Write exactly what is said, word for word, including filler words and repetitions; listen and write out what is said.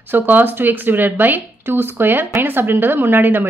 So cos two x divide by two square minus அப்படின்றது முன்னாடி நம்ம.